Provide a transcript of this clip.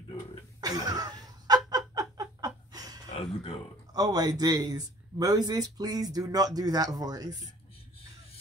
Do it. How's it going? Oh my days. Moses, please do not do that voice.